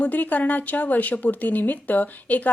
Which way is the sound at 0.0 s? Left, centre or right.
Left.